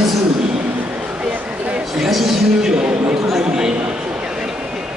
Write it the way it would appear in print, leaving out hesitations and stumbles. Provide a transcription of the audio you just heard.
東十両6枚目。